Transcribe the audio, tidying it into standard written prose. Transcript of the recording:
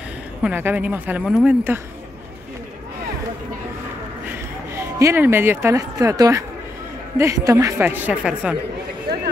Bueno, acá venimos al monumento. Y en el medio está la estatua de Thomas Jefferson.